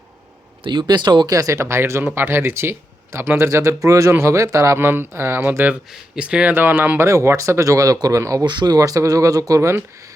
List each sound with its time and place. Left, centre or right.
0.7 s speech: right
1.3 s speech: right
4.9 s speech: right
6.1 s speech: centre; by 7.1 s right
7.1 s speech: right
8.4 s speech: right
9.6 s speech: right